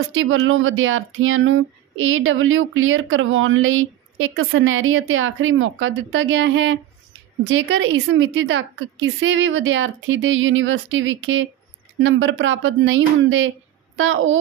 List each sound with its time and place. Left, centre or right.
0.1 s a woman's voice: right